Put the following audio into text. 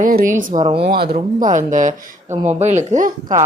Reels வரவும் அது ரொம்ப அந்த மொபைலுக்கு.